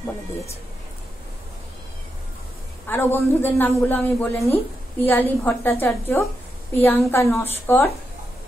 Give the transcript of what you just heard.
বলে দিয়েছে। আরো বন্ধুদের নামগুলো আমি বলে নিই। পিয়ালি ভট্টাচার্য, প্রিয়াঙ্কা নস্কর,